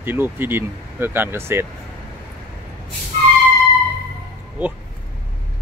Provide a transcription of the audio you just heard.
ฏิรูปที่ดินเพื่อการเกษตร โอ้